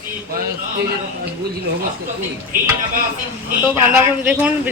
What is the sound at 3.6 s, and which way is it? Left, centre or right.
A woman's voice, centre.